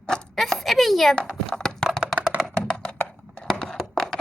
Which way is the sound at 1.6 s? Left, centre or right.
Centre.